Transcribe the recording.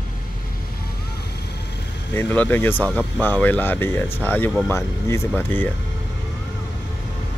นี่รถ1.2ครับมาเวลาดีช้าอยู่ประมาณ20 นาที